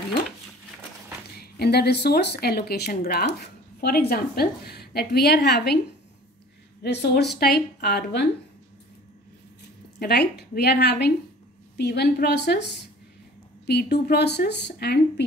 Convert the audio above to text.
In the resource allocation graph, for example, that we are having resource type R1, right? We are having P1 process, P2 process and